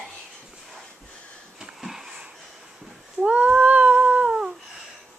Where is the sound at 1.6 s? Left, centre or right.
Centre.